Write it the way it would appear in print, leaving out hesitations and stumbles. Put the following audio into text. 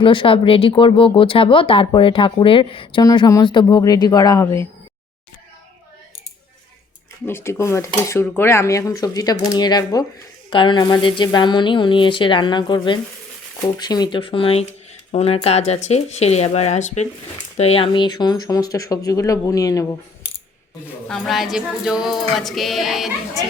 সব রেডি করব, গোছাবো, তারপরে ঠাকুরের জন্য সমস্ত ভোগ রেডি করা হবে। মিষ্টি কুমড়া থেকে শুরু করে আমি এখন সবজিটা বুনিয়ে রাখবো, কারণ আমাদের যে ব্রাহ্মণী উনি এসে রান্না করবেন, খুব সীমিত সময় ওনার কাজ আছে, সেরে আবার আসবেন। তো এই আমি সমস্ত সবজিগুলো বুনিয়ে নেব। আমরা যে পুজো আজকে দিচ্ছি।